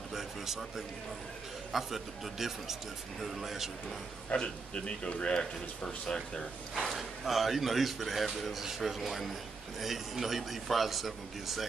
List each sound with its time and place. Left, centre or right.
0.1 s a sound: centre
1.7 s speech: centre
4.3 s a man's voice: left
6.9 s speech: centre